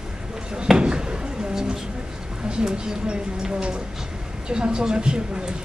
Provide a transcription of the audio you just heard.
就是还是有机会能够，就算做个替补也。